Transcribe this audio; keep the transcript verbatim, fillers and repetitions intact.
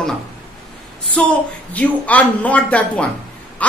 না। So you are not that one.